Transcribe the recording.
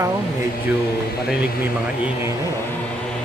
Medyo marinig mo yung mga ingay na yun.